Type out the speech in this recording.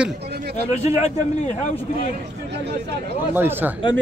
العجل عندنا مليح، واش قليل؟ الله يسهل.